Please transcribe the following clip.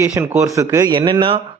கோர்ஸுக்கு என்னென்ன